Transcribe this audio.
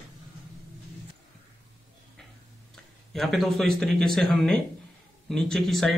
यहाँ पे दोस्तों इस तरीके से हमने नीचे की साइड।